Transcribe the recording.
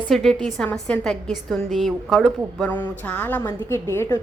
Acidity సమస్యను తగ్గిస్తుంది. కడుపు ఉబ్బరం, చాలామందికి డేట్.